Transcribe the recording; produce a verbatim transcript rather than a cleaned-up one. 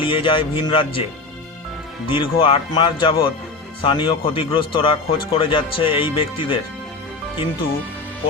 পালিয়ে যায় ভিন রাজ্যে। দীর্ঘ আট মাস যাবৎ স্থানীয় ক্ষতিগ্রস্তরা খোঁজ করে যাচ্ছে এই ব্যক্তিদের, কিন্তু।